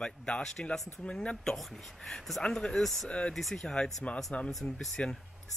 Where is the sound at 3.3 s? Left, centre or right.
Centre.